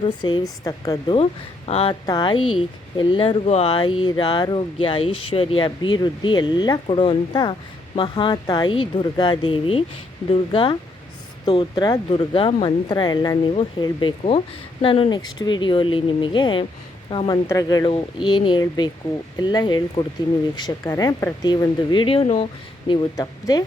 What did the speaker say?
ಸೇವಿಸ್ತಕ್ಕದ್ದು. ಆ ತಾಯಿ ಎಲ್ಲರಿಗೂ ಆಯುರ, ಆರೋಗ್ಯ, ಐಶ್ವರ್ಯ, ಅಭಿವೃದ್ಧಿ ಎಲ್ಲ ಕೊಡುವಂಥ ಮಹಾತಾಯಿ ದುರ್ಗಾದೇವಿ. ದುರ್ಗಾ ಸ್ತೋತ್ರ, ದುರ್ಗಾ ಮಂತ್ರ ಎಲ್ಲ ನೀವು ಹೇಳಬೇಕು. ನಾನು ನೆಕ್ಸ್ಟ್ ವಿಡಿಯೋಲಿ ನಿಮಗೆ ಆ ಮಂತ್ರಗಳು ಏನು ಹೇಳಬೇಕು ಎಲ್ಲ ಹೇಳ್ಕೊಡ್ತೀನಿ ವೀಕ್ಷಕರೇ. ಪ್ರತಿಯೊಂದು ವಿಡಿಯೋನೂ ನೀವು ತಪ್ಪದೆ.